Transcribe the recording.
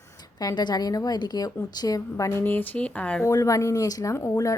ফ্যানটা ঝাড়িয়ে নেবো। এদিকে উচ্ছে বানিয়ে নিয়েছি আর ওল বানিয়ে নিয়েছিলাম। ওল আর